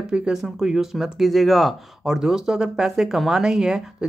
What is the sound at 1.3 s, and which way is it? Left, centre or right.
Speech, centre.